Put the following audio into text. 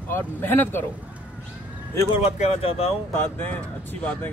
और मेहनत करो। एक और बात कहना चाहता हूँ, साथ दें, अच्छी बातें।